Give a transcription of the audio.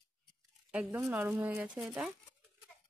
একদম নরম হয়ে গেছে এটা।